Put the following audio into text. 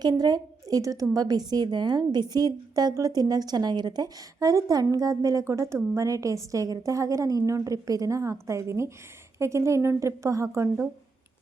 ಏಕೆಂದರೆ ಇದು ತುಂಬ ಬಿಸಿ ಇದೆ. ಬಿಸಿ ಇದ್ದಾಗಲೂ ತಿನ್ನೋಕೆ ಚೆನ್ನಾಗಿರುತ್ತೆ, ಆದರೆ ತಣ್ಣಗಾದ ಮೇಲೆ ಕೂಡ ತುಂಬಾ ಟೇಸ್ಟಿಯಾಗಿರುತ್ತೆ. ಹಾಗೆ ನಾನು ಇನ್ನೊಂದು ಟ್ರಿಪ್ ಇದನ್ನು ಹಾಕ್ತಾಯಿದ್ದೀನಿ, ಏಕೆಂದರೆ ಇನ್ನೊಂದು ಟ್ರಿಪ್ಪು ಹಾಕ್ಕೊಂಡು.